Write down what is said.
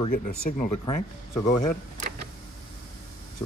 We're getting a signal to crank, so go ahead. So